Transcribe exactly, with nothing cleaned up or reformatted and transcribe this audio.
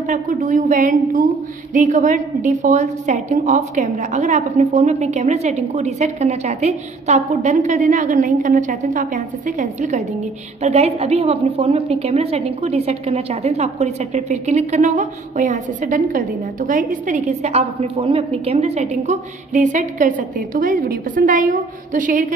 पर आपको do you want to recover default setting of camera, अगर आप अपने फ़ोन में अपनी कैमरा सेटिंग को रीसेट करना चाहते हैं तो आपको डन कर देना, अगर नहीं करना चाहते हैं तो आप यहाँ से इसे कैंसिल कर देंगे। पर गाइज अभी हम अपने फ़ोन में अपनी कैमरा सेटिंग को रीसेट करना चाहते हैं तो आपको रीसेट पर फिर क्लिक करना होगा और यहाँ से इसे डन कर देना। तो गाइज इस तरीके से आप अपने फ़ोन में अपनी कैमरा सेटिंग को रीसेट कर सकते हैं। तो गाइज वीडियो पसंद आई हो तो शेयर।